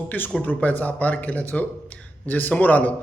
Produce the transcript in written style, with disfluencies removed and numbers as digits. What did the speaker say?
34 कोटी रुपयाचा अपहार केल्याचं जे समोर आलं.